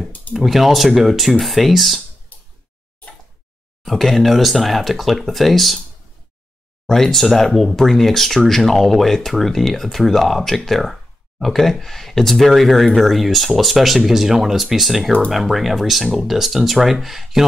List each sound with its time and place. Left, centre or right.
0.3 s speech: centre
2.3 s a sound: left
3.8 s speech: centre
6.9 s speech: centre